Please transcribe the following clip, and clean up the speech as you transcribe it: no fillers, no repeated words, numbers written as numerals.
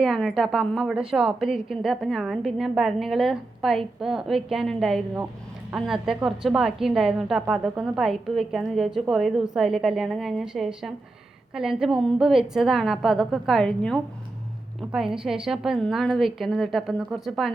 ആണ് കേട്ടോ. അപ്പോൾ അമ്മ ഇവിടെ ഷോപ്പിലിരിക്കുന്നുണ്ട്. അപ്പോൾ ഞാൻ പിന്നെ ഭരണികൾ പൈപ്പ് വെക്കാനുണ്ടായിരുന്നു, അന്നത്തെ കുറച്ച് ബാക്കിയുണ്ടായിരുന്നു കേട്ടോ. അപ്പോൾ അതൊക്കെ ഒന്ന് പൈപ്പ് വെക്കാമെന്ന് വിചാരിച്ചു. കുറേ ദിവസമായില്ലേ കല്യാണം കഴിഞ്ഞ ശേഷം, കല്യാണത്തിന് മുമ്പ് വെച്ചതാണ്. അപ്പോൾ അതൊക്കെ കഴിഞ്ഞു. അപ്പോൾ അതിന് ശേഷം അപ്പോൾ ഇന്നാണ് വെക്കണത് കേട്ടോ. അപ്പോൾ ഇന്ന് കുറച്ച് പണി.